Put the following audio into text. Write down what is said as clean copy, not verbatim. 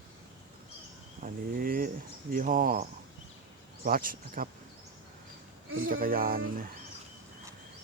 อันนี้ยี่ห้อ Rush นะครับ เป็นจักรยาน